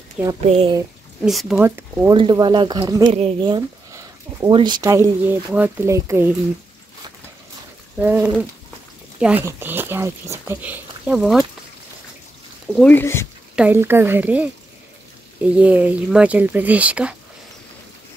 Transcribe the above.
यहाँ पे इस बहुत ओल्ड वाला घर में रह रहे हैं हम। ओल्ड स्टाइल ये बहुत लाइक क्या कहते हैं, क्या कह सकते हैं, ये बहुत ओल्ड स्टाइल का घर है ये हिमाचल प्रदेश का।